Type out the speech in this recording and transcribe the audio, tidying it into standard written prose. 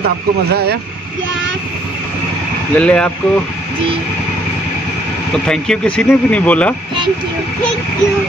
आपको मज़ा आया? Yes. लल्ले आपको? जी। तो thank you किसी ने भी नहीं बोला। Thank you, thank you.